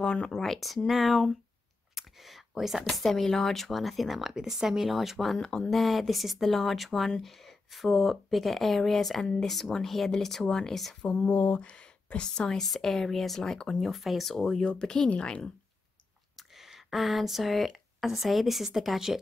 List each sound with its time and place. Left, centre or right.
0.0 s speech: left
0.3 s speech: centre
2.0 s a sound: centre
2.9 s speech: centre
5.8 s speech: centre
11.1 s a sound: left
11.6 s speech: left
16.3 s speech: centre